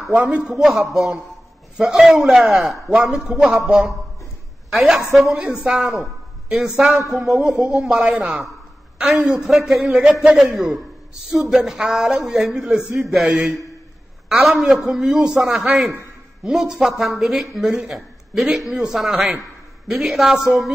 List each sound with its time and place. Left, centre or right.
0.1 s a man's voice: centre
0.5 s a man's voice: centre